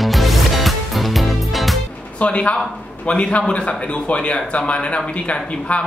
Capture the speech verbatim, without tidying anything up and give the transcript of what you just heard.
สวัสดีครับ วันนี้ทางบริษัท ไอ ดู โฟร์ ไอเดีย จะมาแนะนำวิธีการพิมพ์ภาพ